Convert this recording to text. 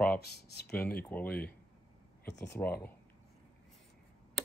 Props spin equally with the throttle.